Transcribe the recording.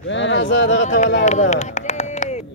راځه دغه ته ولاړ ده.